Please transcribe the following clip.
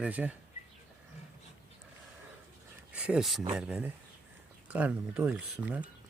Böylece sevsinler beni. Karnımı doyursunlar.